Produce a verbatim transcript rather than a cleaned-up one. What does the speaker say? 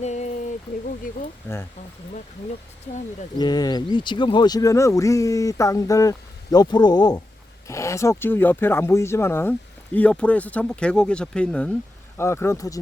네, 계곡이고 네. 아, 정말 강력 추천합니다. 저는. 예, 이 지금 보시면은 우리 땅들 옆으로 계속 지금 옆에는 안 보이지만은 이 옆으로 해서 전부 계곡에 접해 있는 아, 그런 토지.